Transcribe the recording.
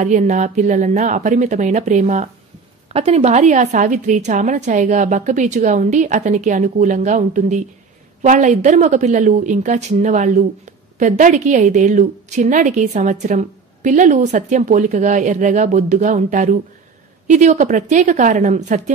భార్యన్నా పిల్లలన్నా అపరిమితమైన ప్రేమ. అతని భార్య సావిత్రి చామన ఛాయగా బక్కపీచుగా ఉండి అతనికి అనుకూలంగా ఉంటుంది. వాళ్ల ఇద్దరు మగ పిల్లలు ఇంకా చిన్నవాళ్లు. పెద్దాడికి 5 ఏళ్లు, చిన్నాడికి సంవత్సరం. పిల్లలు సత్యం పోలికగా ఎర్రగా బొద్దుగా ఉంటారు. ఇది ఒక ప్రత్యేక కారణం. సత్యం.